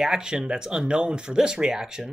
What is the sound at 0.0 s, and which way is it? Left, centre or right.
Speech, centre.